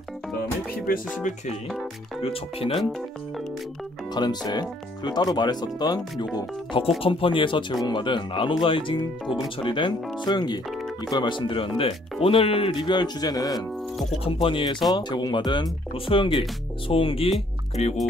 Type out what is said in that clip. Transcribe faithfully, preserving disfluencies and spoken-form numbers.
그 다음에 피비에스 십일 케이, 그리고 접히는 가름쇠, 그리고 따로 말했었던 요거 더코컴퍼니에서 제공받은 아노다이징 도금 처리된 소형기, 이걸 말씀드렸는데, 오늘 리뷰할 주제는 더코컴퍼니에서 제공받은 소형기, 소음기, 그리고